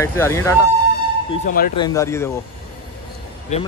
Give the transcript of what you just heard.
से आ रही है टाटा, पीछे हमारी ट्रेन जा रही है देखो।